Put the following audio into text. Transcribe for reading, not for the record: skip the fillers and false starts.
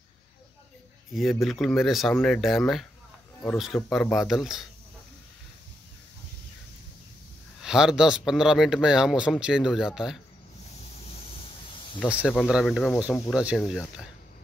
ये बिल्कुल मेरे सामने डैम है और उसके ऊपर बादल। हर 10-15 मिनट में यहाँ मौसम चेंज हो जाता है। 10 से 15 मिनट में मौसम पूरा चेंज हो जाता है।